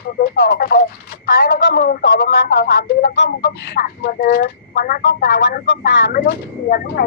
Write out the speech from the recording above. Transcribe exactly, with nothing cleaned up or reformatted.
มึงไปสอบสุดท้ายแล้วก็มึงสอบประมาณสองสามปีแล้วก็มึงก็ตัดเหมือนเดิมวันนั้นก็กาวันนี้ก็กาไม่รู้เสียตรงไหน